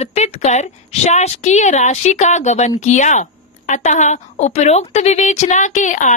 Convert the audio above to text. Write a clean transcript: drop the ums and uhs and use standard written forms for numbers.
कर शासकीय राशि का गबन किया। अतः उपरोक्त विवेचना के।